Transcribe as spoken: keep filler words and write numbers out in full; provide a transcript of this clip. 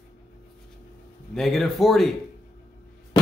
Negative forty.